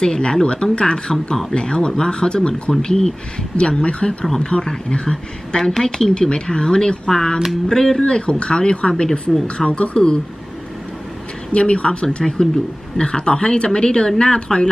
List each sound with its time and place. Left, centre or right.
0.0 s speech: left
3.6 s speech: left; by 8.0 s centre
8.0 s speech: left
9.3 s speech: centre
9.6 s speech: left
11.5 s speech: left